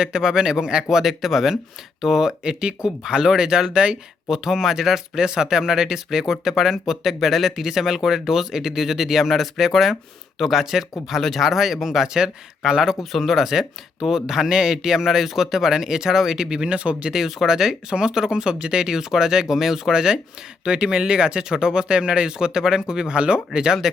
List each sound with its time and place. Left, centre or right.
0.0 s speech: centre
4.3 s speech: centre
11.2 s speech: centre
11.4 s speech: centre
13.0 s speech: centre; by 17.1 s right
17.1 s speech: centre; by 23.4 s right
23.8 s speech: centre